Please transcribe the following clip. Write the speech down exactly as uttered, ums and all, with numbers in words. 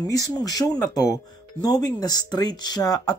Mismong show na to, knowing na straight siya at